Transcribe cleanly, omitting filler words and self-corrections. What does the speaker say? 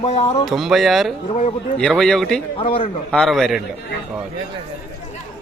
96 21 62. 62. Okay.